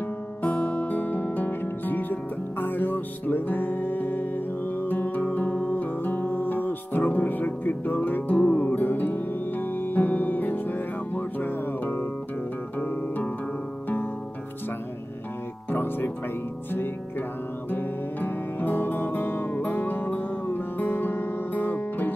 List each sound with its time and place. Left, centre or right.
0.4 s music: left
15.7 s music: left
17.6 s music: left